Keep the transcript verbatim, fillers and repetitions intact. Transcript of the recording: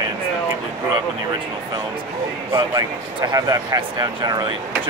Fans, the people who grew up in the original films, but like to have that passed down generally.